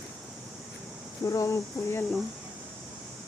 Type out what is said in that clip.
Guro mo po yan, oh.